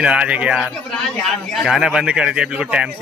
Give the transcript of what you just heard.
नाराज है कि यार गाना बंद कर दिया बिल्कुल टाइम से।